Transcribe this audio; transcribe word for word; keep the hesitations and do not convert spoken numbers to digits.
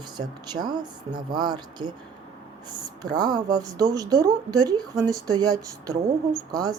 Повсякчас на варті. Справа вздовж доріг вони стоять строго вказаному.